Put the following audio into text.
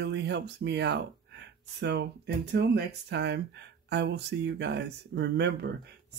Really helps me out. So until next time, I will see you guys. Remember,